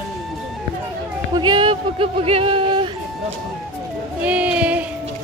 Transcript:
पुग्यो पुग्यो पुग्यो। ए।